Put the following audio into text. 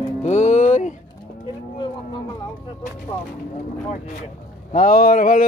Foi. Ele comeu uma palma lá, o setor de palma. Na hora, valeu.